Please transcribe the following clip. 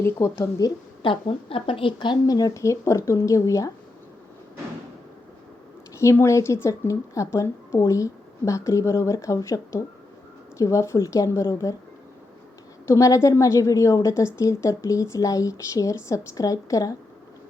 कोथिंबीर टाकून आपण एखाद मिनिट हे परतून घेऊया. ही मुळ्याची चटणी आपण पोळी भाकरीबरोबर खाऊ शकतो किंवा फुलक्यांबरोबर. तुम्हाला जर माझे व्हिडिओ आवडत असतील तर please like, share, subscribe करा.